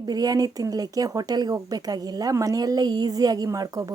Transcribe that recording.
ಬಿರಿಯಾನಿ ತಿನ್ನಲಿಕ್ಕೆ ಹೋಟೆಲ್ಗೆ ಹೋಗಬೇಕಾಗಿಲ್ಲ, ಮನೆಯಲ್ಲೇ ಈಸಿಯಾಗಿ ಮಾಡ್ಕೋಬೋದು.